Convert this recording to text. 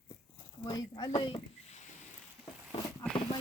वय झालंय. आपण.